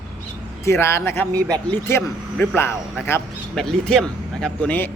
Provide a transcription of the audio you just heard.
ที่ร้านนะครับมีแบตลิเธียมหรือเปล่านะครับ แบตลิเธียมนะครับตัวนี้